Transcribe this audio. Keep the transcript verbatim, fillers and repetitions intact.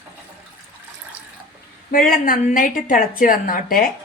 വെള്ളം നന്നായിട്ട് തിളച്ച് വന്നോട്ടെ.